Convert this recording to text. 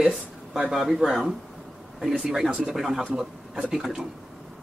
This by Bobbi Brown. And you're gonna see right now, as soon as I put it on, how it's gonna look. It has a pink undertone.